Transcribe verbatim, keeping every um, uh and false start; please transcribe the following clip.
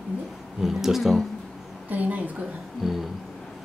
Is it? Mm, just now. Thirty-nine is good, huh? Mm.